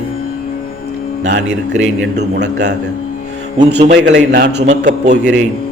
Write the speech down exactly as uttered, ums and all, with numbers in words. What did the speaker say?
நான் இருக்கிறேன் என்றும் உனக்காக. உன் சுமைகளை நான் சுமக்கப் போகிறேன்.